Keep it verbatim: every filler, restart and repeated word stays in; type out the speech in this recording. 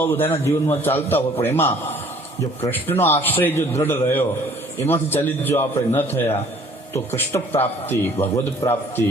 બધાના જીવનમાં ચાલતા હોય, પણ એમાં જો કૃષ્ણનો આશ્રય જો દ્રઢ રહ્યો, એમાંથી ચલિત જો આપણે ન થયા, તો કૃષ્ણ પ્રાપ્તિ, ભગવદ પ્રાપ્તિ.